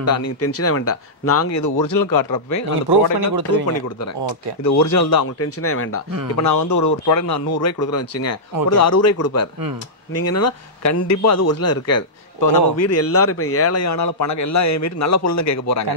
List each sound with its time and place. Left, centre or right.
0.0 s a man's voice: left
2.9 s speech: right
3.6 s a man's voice: left
6.4 s a man's voice: left